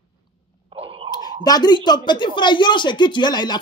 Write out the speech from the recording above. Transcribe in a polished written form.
Dagri, ton petit frère Yoro chez qui tu es là, il a